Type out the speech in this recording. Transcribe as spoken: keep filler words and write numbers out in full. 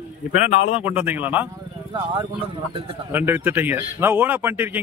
இப்போ என்ன நாலு தான் கொண்டு வந்தீங்களாண்ணா? இல்லை, ஆறு கொண்டு வந்து ரெண்டு வித்துட்டேன். ரெண்டு வித்துட்டீங்க. நான் ஓனா பண்ணிட்டு இருக்கீங்க.